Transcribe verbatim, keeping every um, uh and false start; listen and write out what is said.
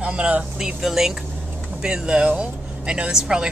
I'm gonna leave the link below. I know this is probably